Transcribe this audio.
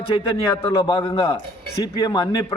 చైతన్య యాత్రలో భాగంగా సిపిఎం అన్ని